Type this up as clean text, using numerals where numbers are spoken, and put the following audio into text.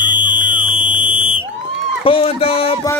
Punto para.